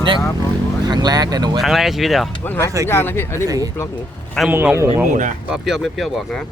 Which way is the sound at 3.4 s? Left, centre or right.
Right.